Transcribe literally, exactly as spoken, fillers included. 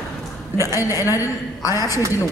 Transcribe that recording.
No, and, and I didn't, I actually didn't.